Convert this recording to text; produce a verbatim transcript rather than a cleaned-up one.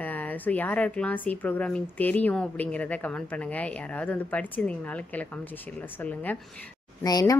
So யார் யாருக்கெல்லாம் C programming தெரியும் அப்படிங்கிறத கமெண்ட் பண்ணுங்கள். யாராவது வந்து படிச்சிருந்தீங்கனாலும் கீழே கமெண்ட் செக்ஷனில் சொல்லுங்கள். நான் என்ன.